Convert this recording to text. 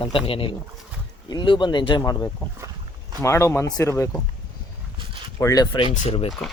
ಅಂತ ಏನಿಲ್ಲ, ಇಲ್ಲೂ ಬಂದು ಎಂಜಾಯ್ ಮಾಡಬೇಕು, ಮಾಡೋ ಮನಸ್ಸಿರಬೇಕು, ಒಳ್ಳೆ ಫ್ರೆಂಡ್ಸ್ ಇರಬೇಕು.